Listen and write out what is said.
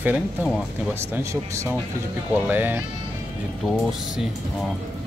Diferentão, ó. Tem bastante opção aqui de picolé, de doce, ó.